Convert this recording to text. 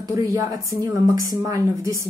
Который я оценила максимально в 10.